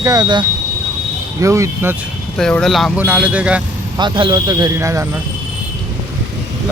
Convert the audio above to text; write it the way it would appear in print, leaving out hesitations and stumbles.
काय आता घेऊ इथनंच. आता एवढं लांबून आलं तर काय हात हलवत तर घरी नाही जाणार.